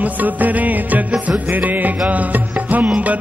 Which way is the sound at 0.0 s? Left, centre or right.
Right.